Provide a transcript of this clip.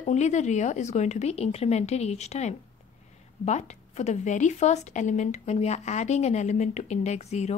Only the rear is going to be incremented each time. But for the very first element, when we are adding an element to index 0,